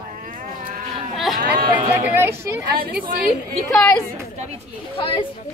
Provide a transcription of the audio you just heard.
And for decoration, as you can see, because.